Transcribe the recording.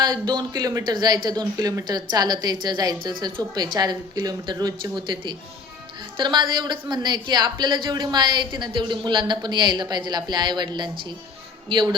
2 kilometre जायचं, 2 kilometre चालत यायचं जायचं, असं सोपं आहे. 4 किलोमीटर रोजचे होते ते. तर माझं एवढंच म्हणणं आहे की आपल्याला जेवढी माया येते ना, तेवढी मुलांना पण यायला पाहिजे आपल्या आईवडिलांची. एवढं.